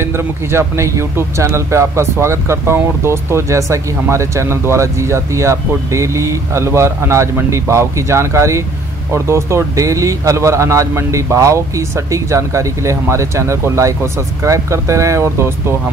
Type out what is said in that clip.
इंद्र मुखीजा अपने YouTube channel पे आपका स्वागत करता हूं। और दोस्तों, जैसा कि हमारे चैनल द्वारा दी जाती है आपको डेली अलवर अनाज मंडी भाव की जानकारी। और दोस्तों, डेली अलवर अनाज मंडी भाव की सटीक जानकारी के लिए हमारे चैनल को लाइक और सब्सक्राइब करते रहें। और दोस्तों, हम